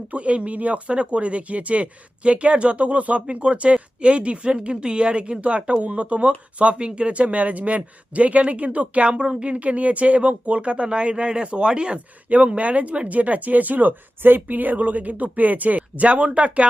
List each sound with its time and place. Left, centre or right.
0.1 s speech: right
9.1 s speech: centre
9.5 s speech: right
12.3 s speech: right
14.2 s speech: right